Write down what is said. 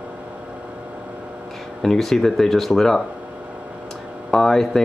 And you can see that they just lit up. I think